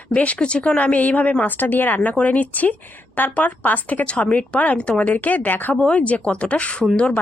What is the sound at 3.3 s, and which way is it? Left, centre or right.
Speech, left.